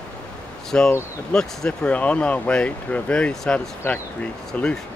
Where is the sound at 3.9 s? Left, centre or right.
Left.